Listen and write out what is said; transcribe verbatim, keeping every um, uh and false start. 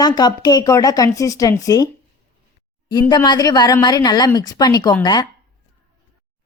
தான் cup கேக்கோட consistency. இந்த மாதிரி வர மாதிரி நல்லா மிக்ஸ் பண்ணிக்கோங்க.